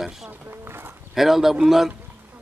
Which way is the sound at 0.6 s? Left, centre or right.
Right.